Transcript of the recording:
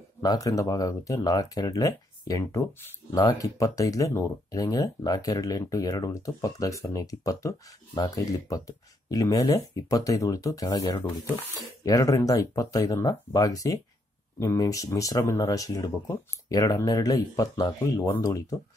ನಾಲ್ಕರಿಂದ ಭಾಗ ಆಗುತ್ತೆ. ನಾಲ್ಕೆರಡಲೆ ಎಂಟು, ನಾಲ್ಕು ಇಪ್ಪತ್ತೈದಲೆ 100. ಇದಂಗೆ ನಾಲ್ಕೆರಡಲೆ ಎಂಟು, ಎರಡು ಉಳಿತು, ಪಕ್ಕದಾಗ ಸೊನ್ನೆ ಐತಿ, 20, ನಾಲ್ಕೈದ್ಲೆ 20. ಇಲ್ಲಿ ಮೇಲೆ 25 ಉಳಿತು, ಕೆಳಗೆ 2 ಉಳಿತು. 2ರಿಂದ 25ನ್ನು ಭಾಗಿಸಿ ಮಿಶ್ರ ಭಿನ್ನ ರಾಶಿಲಿ ಇಡಬೇಕು. ಎರಡು ಹನ್ನೆರಡಲೆ 24, ಇಲ್ಲಿ 1 ಉಳಿತು.